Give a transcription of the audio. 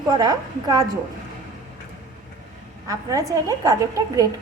করা গাজর। আপনারা চাইলে গাজরটা গ্রেট।